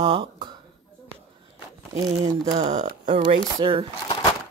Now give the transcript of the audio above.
And the eraser.